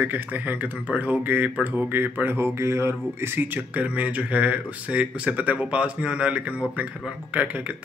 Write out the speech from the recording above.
कहते हैं कि तुम पढ़ोगे पढ़ोगे पढ़ोगे, और वो इसी चक्कर में जो है उसे पता है वो पास नहीं होना, लेकिन वो अपने घर वालों को कह कह के।